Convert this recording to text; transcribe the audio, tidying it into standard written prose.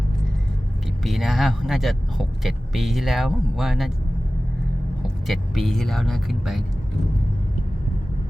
กี่ปีนะฮะน่าจะ6-7 ปีที่แล้วมั้งผมว่าน่า6-7 ปีที่แล้วนะขึ้นไป